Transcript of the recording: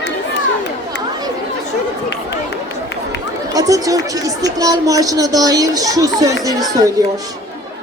Atatürk İstiklal Marşı'na dair şu sözleri söylüyor.